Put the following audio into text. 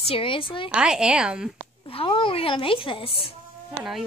Seriously? I am. How long are we gonna make this? I don't know. You